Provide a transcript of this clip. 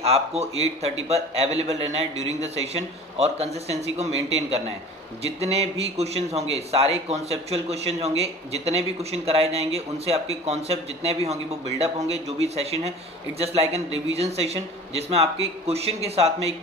आपको 8:30 पर अवेलेबल रहना है during the session और कंसिस्टेंसी को मेंटेन करना है। जितने भी क्वेश्चंस होंगे सारे कॉन्सेप्चुअल क्वेश्चंस होंगे, जितने भी क्वेश्चन कराए जाएंगे उनसे आपके कॉन्सेप्ट जितने भी होंगे वो बिल्डअप होंगे। जो भी सेशन है it's just like an revision session, जिसमें आपके क्वेश्चन के साथ में एक